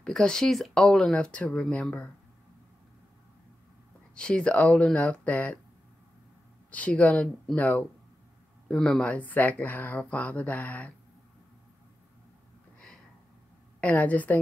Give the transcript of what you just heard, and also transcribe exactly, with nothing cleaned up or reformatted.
Because she's old enough to remember. She's old enough that she gonna know, remember exactly how her father died. And I just think